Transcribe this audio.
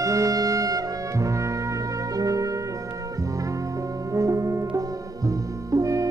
(no speech)